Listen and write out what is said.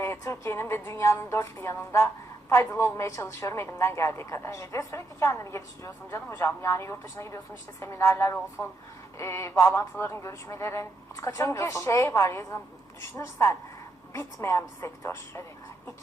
Türkiye'nin ve dünyanın dört bir yanında faydalı olmaya çalışıyorum elimden geldiği kadar. Evet ve sürekli kendini geliştiriyorsun canım hocam. Yani yurt dışına gidiyorsun, işte seminerler olsun, bağlantıların, görüşmelerin, hiç kaçırmıyorsun. Çünkü şey var ya, düşünürsen bitmeyen bir sektör. Evet.